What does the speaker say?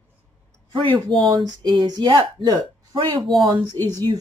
Three of Wands is, yep, look, Three of Wands is you've